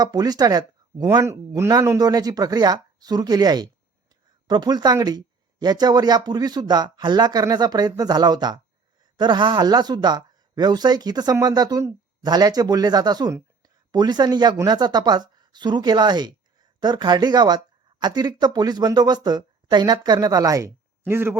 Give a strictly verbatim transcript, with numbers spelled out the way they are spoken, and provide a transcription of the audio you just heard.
Police ठाण्यात गुन्हा गुन्हा नोंदवण्याची प्रक्रिया सुरू केली आहे. प्रफुल्ल तांगडी याच्यावर यापूर्वीसुद्धा हल्ला करण्याचा प्रयत्न झाला होता, तर हा हल्लासुद्धा व्यावसायिक हितसंबंधातून झाल्याचे बोलले जात असून पोलिसांनी या गुन्ह्याचा तपास सुरू केला आहे. तर खार्डी गावात अतिरिक्त पोलीस बंदोबस्त तैनात करण्यात आला आहे. News report.